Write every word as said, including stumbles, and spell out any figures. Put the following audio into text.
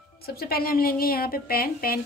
सबसे पहले हम लेंगे यहाँ पे पैन। पैन।